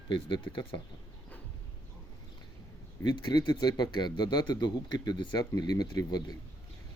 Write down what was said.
Пиздити кацапа. Відкрити цей пакет, додати до губки 50 мл води.